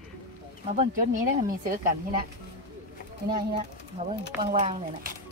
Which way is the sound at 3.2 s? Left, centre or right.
Centre.